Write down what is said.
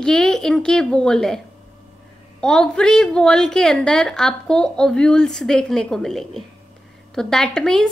ये इनके वॉल है। ओवरी वॉल के अंदर आपको ओव्यूल्स देखने को मिलेंगे। तो that means